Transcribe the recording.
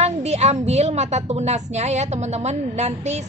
Diambil mata tunasnya ya teman-teman, nanti.